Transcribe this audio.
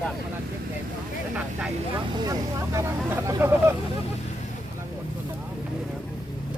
หนักใจเลยว่าโอ้